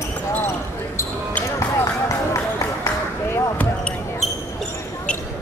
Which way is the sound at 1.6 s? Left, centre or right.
Left.